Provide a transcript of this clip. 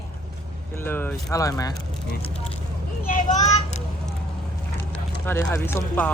กินเลย อร่อยไหม สวัสดีค่ะพี่ส้มปอ